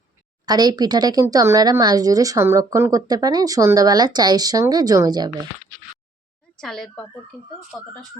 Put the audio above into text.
আর এই পিঠাটা কিন্তু আপনারা মাস জুড়ে সংরক্ষণ করতে পারেন, সন্ধ্যাবেলা চায়ের সঙ্গে জমে যাবে। চালের পাঁপড় কিন্তু কতটা।